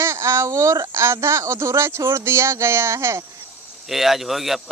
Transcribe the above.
और आधा अधूरा छोड़ दिया गया है। ये आज हो गया।